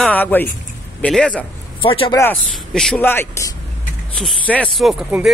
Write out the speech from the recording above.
Água aí. Beleza? Forte abraço. Deixa o like. Sucesso. Fica com Deus.